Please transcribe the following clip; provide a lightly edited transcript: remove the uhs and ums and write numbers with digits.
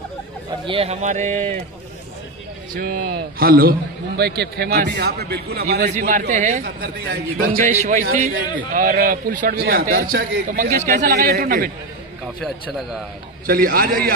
और ये हमारे जो हेलो मुंबई के फेमस यहाँ पे बिल्कुल रिवर्स भी मारते हैं मंगेश वैती और पुल शॉट भी मारते हैं। तो मंगेश, कैसा लगा ये टूर्नामेंट? काफी अच्छा लगा। चलिए, आ जाइए।